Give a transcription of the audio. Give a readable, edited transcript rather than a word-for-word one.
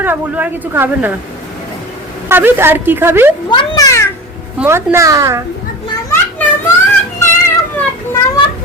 না বলু আর কিছু খাবে না। খাবি তো? আর কি খাবি? মদ না। মদ না। মদ না, মদ না, মদ না, মদ না।